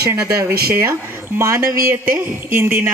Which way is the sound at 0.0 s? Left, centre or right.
Right.